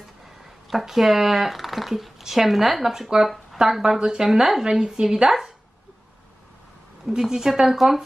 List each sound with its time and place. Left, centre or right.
0.7 s speech: centre
7.1 s speech: centre